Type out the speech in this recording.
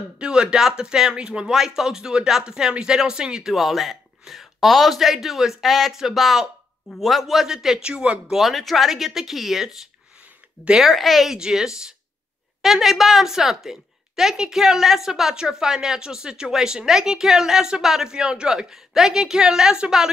Do adopt the families, when white folks do adopt the families, they don't send you through all that. All they do is ask about what was it that you were going to try to get the kids, their ages, and they buy them something. They can care less about your financial situation. They can care less about if you're on drugs. They can care less about